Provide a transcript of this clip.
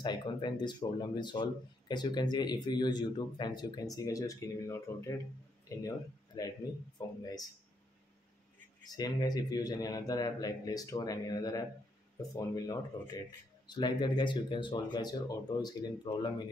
Icon, friend, this problem will solve. Guys, you can see if you use YouTube, friends, you can see guys your screen will not rotate in your Redmi phone guys. Same guys, if you use any another app like Play Store, any another app, your phone will not rotate. So like that guys, you can solve guys your auto screen problem in.